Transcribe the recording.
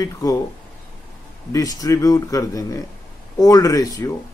को डिस्ट्रीब्यूट कर देंगे ओल्ड रेशियो।